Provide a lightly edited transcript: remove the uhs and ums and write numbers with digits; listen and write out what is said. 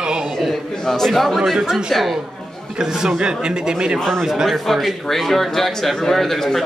Why would they print that? Because it's so good, and they made Infernoids better. With fucking graveyard decks everywhere that is.